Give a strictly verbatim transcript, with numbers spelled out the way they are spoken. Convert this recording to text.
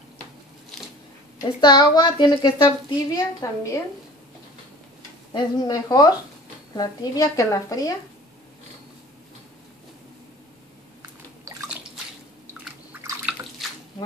Esta agua tiene que estar tibia también. Es mejor la tibia que la fría.